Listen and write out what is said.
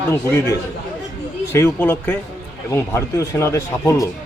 একদম গুড়িয়ে দিয়েছে। সেই উপলক্ষে এবং ভারতীয় সেনাদের সাফল্য।